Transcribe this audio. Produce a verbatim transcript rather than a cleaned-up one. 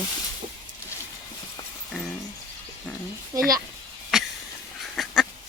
Ah, ah. Wala.